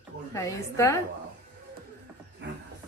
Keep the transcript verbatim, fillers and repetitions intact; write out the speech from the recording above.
Ahí está.